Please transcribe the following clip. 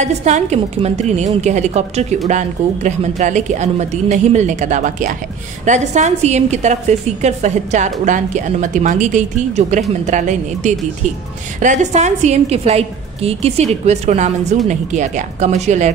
राजस्थान के मुख्यमंत्री ने उनके हेलीकॉप्टर की उड़ान को गृह मंत्रालय की अनुमति नहीं मिलने का दावा किया है। राजस्थान सीएम की तरफ से सीकर सहित 4 उड़ान की अनुमति मांगी गई थी, जो गृह मंत्रालय ने दे दी थी। राजस्थान सीएम की फ्लाइट की किसी रिक्वेस्ट को नामंजूर नहीं किया गया। कमर्शियल।